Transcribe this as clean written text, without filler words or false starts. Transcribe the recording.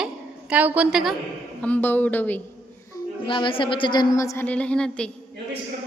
काय हो, कोणतं का? आंबवडवे. बाबासाहेबाचा जन्म झालेला आहे ना ते.